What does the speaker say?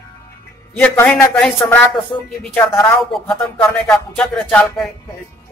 ये कहीं ना कहीं सम्राट अशोक की विचारधाराओं को खत्म करने का कुचक्र चाल।